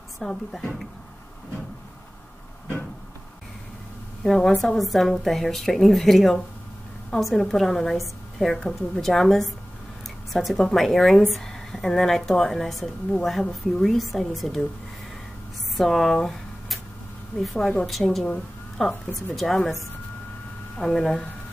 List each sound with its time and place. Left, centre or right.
0.2 s speech: centre
4.2 s a woman's voice: centre
15.7 s a sound: centre
17.4 s a woman's voice: centre
20.7 s speech: centre